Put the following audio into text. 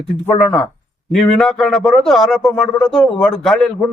ತಿದ್ಕೊಳ್ಳೋಣ. ನೀವು ವಿನಾಕಾರಣ ಬರೋದು, ಆರೋಪ ಮಾಡ್ಬಿಡೋದು, ಗಾಳಿಯಲ್ಲಿ ಗುಂಡು.